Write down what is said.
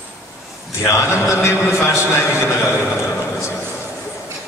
ധ്യാനം തന്നെ ഒരു ഫാഷനായിരിക്കുന്ന കാലഘട്ടത്തിലാണ് നമ്മൾ ജീവിക്കുന്നത്.